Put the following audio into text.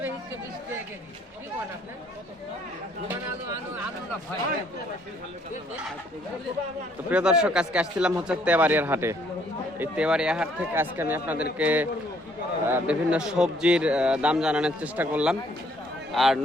তো প্রিয় দর্শক, আজকে আসছিলাম হচ্ছে তেবাড়িয়ার হাটে। এই তেবাড়িয়া হাট থেকে আজকে আমি আপনাদেরকে বিভিন্ন সবজির দাম জানানোর চেষ্টা করলাম। আর।